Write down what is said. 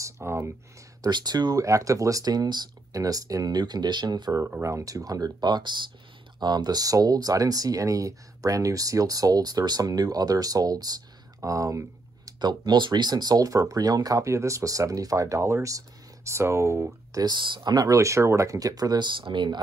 There's two active listings in this in new condition for around 200 bucks. The solds, I didn't see any brand new sealed solds. There were some new other solds. The most recent sold for a pre-owned copy of this was $75. So this, I'm not really sure what I can get for this. I mean,